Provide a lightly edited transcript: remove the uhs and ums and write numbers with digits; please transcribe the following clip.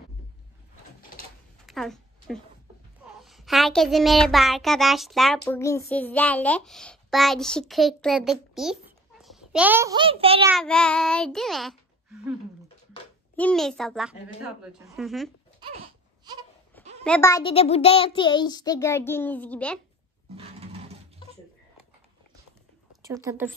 Herkese merhaba arkadaşlar. Bugün sizlerle Badiş'i kırkladık biz. Ve hep beraber, değil mi? Değil mi Melis abla? Evet ablacığım. Hı hı. Ve Bade de burada yatıyor işte gördüğünüz gibi. Şurada dur.